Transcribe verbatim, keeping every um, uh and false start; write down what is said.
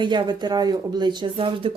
Я витираю обличчя завжди.